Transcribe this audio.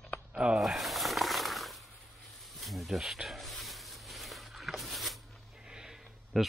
This